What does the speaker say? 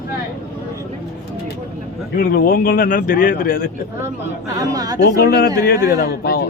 இவனுக்கு ஓங்கோல்னா என்னன்னு தெரியவே தெரியாது. ஓங்கோல்னா என்ன தெரியவே தெரியாது அவங்க பாவம்.